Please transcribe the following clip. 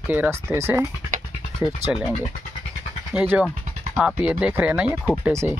के रास्ते से फिर चलेंगे। ये जो आप ये देख रहे हैं ना, ये खूंटे से।